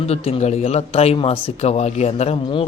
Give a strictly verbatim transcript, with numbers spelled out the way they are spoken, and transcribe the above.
ಒಂದು ತಿಂಗಳಿಗೆಲ್ಲ ತ್ರೈಮಾಸಿಕವಾಗಿ, ಅಂದರೆ ಮೂರು.